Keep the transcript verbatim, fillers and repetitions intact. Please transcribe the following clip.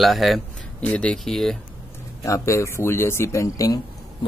है। ये देखिए यहाँ पे फूल जैसी पेंटिंग।